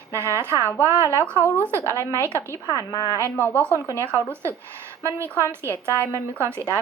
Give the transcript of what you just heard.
นะคะถามว่าแล้วเขารู้สึกอะไรไหมกับที่ผ่านมาแอนมองว่าคนคนนี้เขารู้สึกมันมีความเสียใจมันมีความเสียดาย